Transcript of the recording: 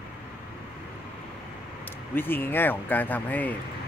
วิธีง่ายๆของการทำให้